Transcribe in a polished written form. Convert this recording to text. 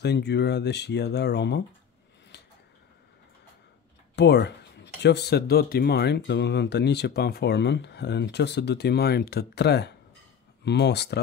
Dhe ngjyra dhe shija dhe aroma. Por, qoftë se do t'i marrim, domethënë tani që pamë formën, në qoftë se do t'i marrim të tre mostrat,